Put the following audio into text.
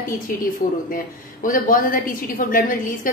T3 T4 होते हैं। वो जब बहुत ज्यादा T3 T4 blood में रिलीज कर।